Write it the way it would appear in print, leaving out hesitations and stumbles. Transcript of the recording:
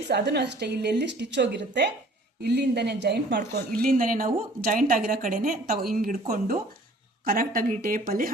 ಅದನ್ನು ಅಷ್ಟೇ, ಇಲ್ಲಿ ಎಲ್ಲಿ ಸ್ಟಿಚ್ ಹೋಗಿರುತ್ತೆ ಇಲ್ಲಿಂದನೇ ಜಾಯಿಂಟ್ ಮಾಡ್ಕೊಂಡು, ಇಲ್ಲಿಂದನೇ ನಾವು ಜಾಯಿಂಟ್ ಆಗಿರೋ ಕಡೆನೇ ಹಿಂಗೆ ಹಿಡ್ಕೊಂಡು ಕರೆಕ್ಟಾಗಿ ಟೇಪಲ್ಲಿ.